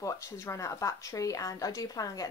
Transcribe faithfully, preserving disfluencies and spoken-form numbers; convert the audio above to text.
Watch has run out of battery, and I do plan on getting